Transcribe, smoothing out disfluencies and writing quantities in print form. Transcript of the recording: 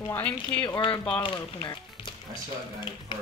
Wine key or a bottle opener. I saw a guy.